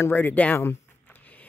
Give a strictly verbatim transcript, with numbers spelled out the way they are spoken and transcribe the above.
And wrote it down.